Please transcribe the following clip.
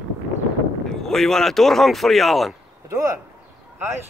Oh, you want a door hung for you, Alan? The door? Aye.